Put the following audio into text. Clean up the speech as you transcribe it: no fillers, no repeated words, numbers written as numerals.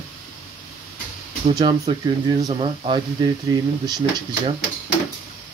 Bu cam söküldüğün zaman ID train'in dışına çıkacağım.